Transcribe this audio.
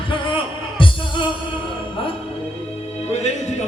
হ্যাঁ? এই।